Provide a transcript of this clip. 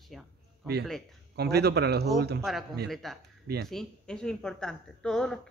Completa. Completo para los adultos. Para completar. Bien. ¿Sí? Eso es importante. Todos los